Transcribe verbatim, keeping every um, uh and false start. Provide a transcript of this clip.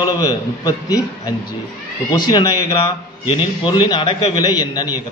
எவ்வளவு? முப்பத்தி அஞ்சு. இப்போ கொஸ்டின் என்ன கேட்குறான்? எனில் பொருளின் அடக்க விலை என்னன்னு கேட்குறான்.